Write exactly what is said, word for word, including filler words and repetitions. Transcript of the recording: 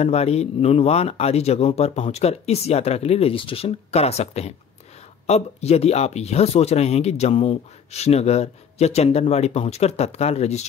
चंदनवाड़ी, नुनवान आदि जगहों पर पहुंचकर इस यात्रा के लिए रजिस्ट्रेशन करा सकते हैं। अब यदि आप यह सोच रहे हैं कि जम्मू, श्रीनगर या चंदनवाड़ी पहुंचकर तत्काल रजिस्ट्रेशन।